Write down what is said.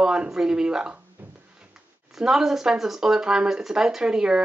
On really, really well. It's not as expensive as other primers. It's about €30.